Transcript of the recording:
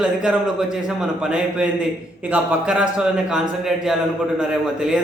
అధికారంలోకి వచ్చేసాం, మన పని అయిపోయింది, ఇక పక్క రాష్ట్రాలనే కాన్సన్ట్రేట్ చేయాలనుకుంటున్నారేమో తెలియదు.